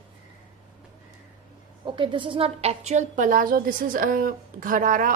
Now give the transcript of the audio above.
Okay, this is not actual palazzo, this is a gharara